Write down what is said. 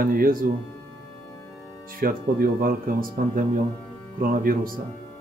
Panie Jezu, świat podjął walkę z pandemią koronawirusa.